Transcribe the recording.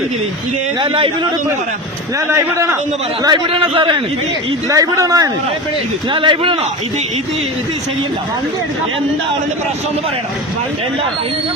ഞാൻ ലൈവിലൂടെ, ഞാൻ ലൈവ് ഇടണോ? ലൈവ് ഇടണോ സാറേ? ലൈവ് ഇടണോ? ഞാൻ ലൈവ് ഇടണോ? ഇത് ശരിയല്ല. എന്താണെന്ന് പ്രശ്നം എന്ന് പറയണം. എന്താ?